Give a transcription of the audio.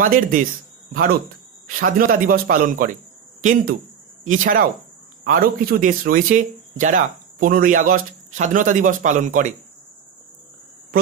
আমাদের দেশ ভারত স্বাধীনতা দিবস পালন করে, কিন্তু এছাড়াও আরও কিছু দেশ রয়েছে যারা 15ই আগস্ট স্বাধীনতা দিবস পালন করে।